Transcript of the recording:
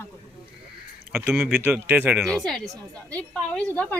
तुमी भितर ते सायडीन? ते सायडीसून आसा. ते पावळी सुद्दां.